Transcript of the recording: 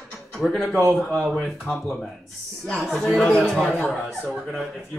We're gonna go with compliments. Yes, you know that's hard for us. So we're gonna, if you.